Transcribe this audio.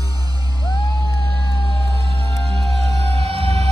(no speech)